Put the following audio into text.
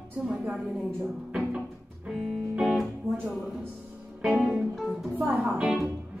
To my guardian angel, watch over us. Fly high.